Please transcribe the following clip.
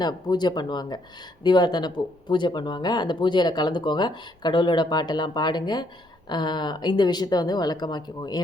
பூஜை பண்ணுவாங்க. தீபார்த்தனை பூஜை பண்ணுவாங்க. அந்த பூஜையில் கலந்துக்கோங்க. கடவுளோட பாட்டெல்லாம் பாடுங்க. இந்த விஷயத்த வந்து வழக்கமாக்கிக்கோங்க.